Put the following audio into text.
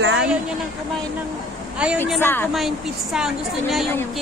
Ayaw niya nang kumain pizza. Ang gusto niya yung